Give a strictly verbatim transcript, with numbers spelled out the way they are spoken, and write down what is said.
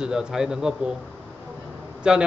的才能够播，这样。